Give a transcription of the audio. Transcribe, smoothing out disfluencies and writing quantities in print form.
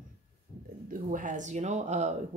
Who has, you know,